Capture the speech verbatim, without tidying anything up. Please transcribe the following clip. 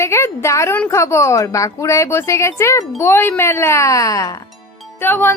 থেকে দারুণ খবর, বাঁকুড়ায় বসে গেছে বই মেলা। তো।